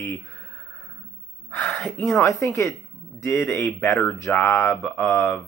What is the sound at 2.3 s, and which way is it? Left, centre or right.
Speech, left.